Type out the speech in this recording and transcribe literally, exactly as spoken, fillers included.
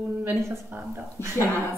Wenn ich das fragen darf? Ja.